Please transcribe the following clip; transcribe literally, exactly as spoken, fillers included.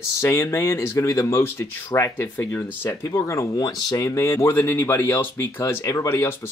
Sandman is going to be the most attractive figure in the set. People are going to want Sandman more than anybody else because everybody else.